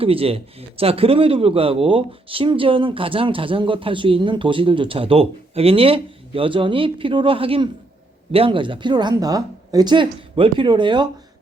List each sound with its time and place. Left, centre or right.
0.0 s speech: right